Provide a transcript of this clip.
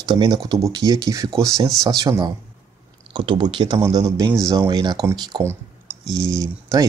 Também da Kotobukiya, que ficou sensacional. Kotobukiya tá mandando benzão aí na Comic Con. E então é